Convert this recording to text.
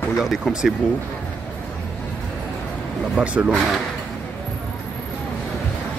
Regardez comme c'est beau. La Barcelona.